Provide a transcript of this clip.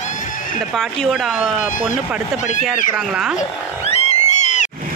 இந்த பாட்டியோட பொண்ணு படுத்த படுக்கையாக இருக்கிறாங்களாம்.